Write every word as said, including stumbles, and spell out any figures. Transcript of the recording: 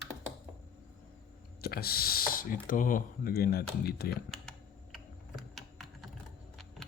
Tapos ito, lagay natin dito yan.